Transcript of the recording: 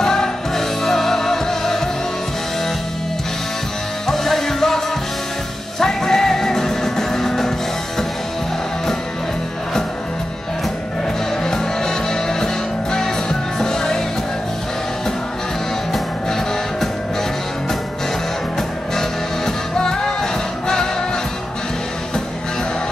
Okay, you lot, take it!